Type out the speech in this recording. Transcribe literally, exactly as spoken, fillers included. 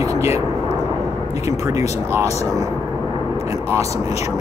You can get, you can produce an awesome, an awesome instrument.